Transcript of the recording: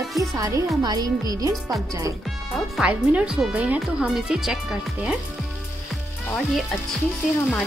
ये सारे हमारे इंग्रेडिएंट्स पक जाएं। अबाउट 5 मिनट्स हो गए हैं तो हम इसे चेक करते हैं और ये अच्छे से हमारे।